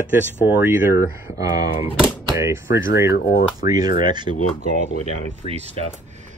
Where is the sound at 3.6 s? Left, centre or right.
Centre.